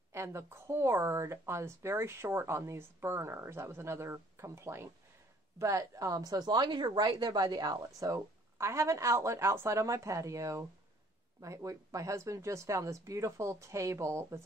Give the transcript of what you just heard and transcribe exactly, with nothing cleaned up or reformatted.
And the cord is very short on these burners. That was another complaint. But um, so as long as you're right there by the outlet. So I have an outlet outside on my patio. My, my husband just found this beautiful table that's